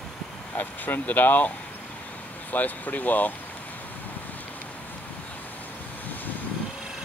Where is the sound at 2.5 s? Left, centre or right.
Left.